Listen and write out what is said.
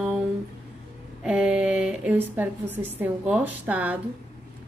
Eu espero que vocês tenham gostado.